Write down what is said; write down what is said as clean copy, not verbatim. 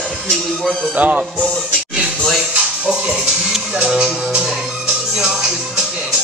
Really worth a Stop. Blake. Okay,